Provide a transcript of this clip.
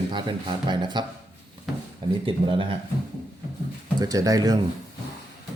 Part เป็น part ไปนะครับ อันนี้ติดหมดแล้วนะฮะ ก็จะได้เรื่อง